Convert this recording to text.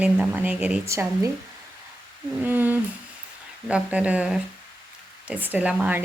ಅಲ್ಲಿಂದ ಮನೆಗೆ ರೀಚ್ ಆದ್ವಿ. ಡಾಕ್ಟರ್ ಟೆಸ್ಟ್ ಎಲ್ಲ ಮಾಡಿ.